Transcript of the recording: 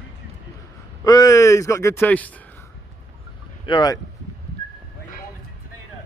Hey, he's got good taste. You're all right.